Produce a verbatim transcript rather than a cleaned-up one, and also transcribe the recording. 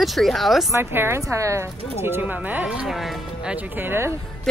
The treehouse. My parents had a teaching moment. They were educated.